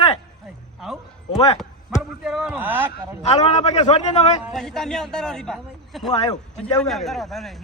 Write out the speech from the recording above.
આવું. ઓવે. મારે બૂટ પહેરવાનો. આલવાના પગે છોડી દે ને હવે. પછી તમે આવતા રહો રીપા. હું આવ્યો, ચિંતા એવું ના કરે.